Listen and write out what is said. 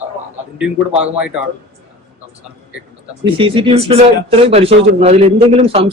അതിന്റെയും കൂടെ ഭാഗമായിട്ടാണ് നമുക്ക് അവസാനം കുട്ടിയെ കണ്ടെത്താൻ. ഈ CCTV visual ഇത്രയും പരിശോധിച്ചിട്ടുണ്ട്, അതിൽ എന്തെങ്കിലും?